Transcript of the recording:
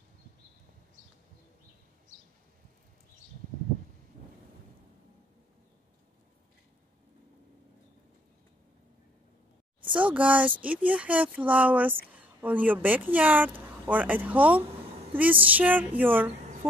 So guys, if you have flowers on your backyard or at home, please share your